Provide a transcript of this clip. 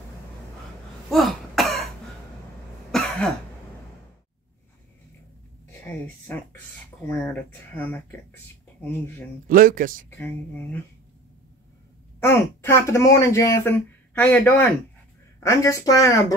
Whoa. K6 squared atomic explosion. Lucas. Oh, top of the morning, Jonathan. How you doing? I'm just playing a